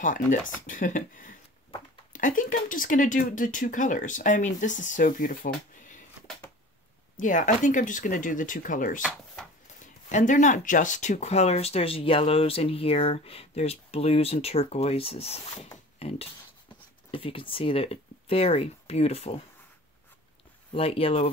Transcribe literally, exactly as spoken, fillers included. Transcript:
Hot in this. I think I'm just gonna do the two colors. I mean, this is so beautiful. Yeah, I think I'm just gonna do the two colors. And they're not just two colors. There's yellows in here. There's blues and turquoises. And if you can see that, very beautiful. Light yellow.